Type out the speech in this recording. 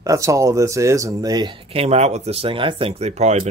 That's all this is, and they came out with this thing. I think they've probably been